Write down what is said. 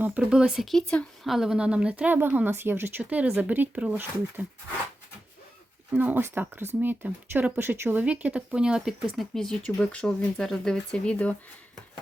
Прибилася кіця, але вона нам не треба. У нас є вже чотири, заберіть, прилаштуйте. Ну, ось так, розумієте? Вчора пише чоловік, я так поняла, підписник мій з YouTube, якщо він зараз дивиться відео.